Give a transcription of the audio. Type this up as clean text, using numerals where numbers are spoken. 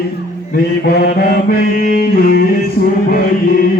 நீ மனமே இயேசுவையே.